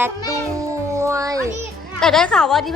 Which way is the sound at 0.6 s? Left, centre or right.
Centre.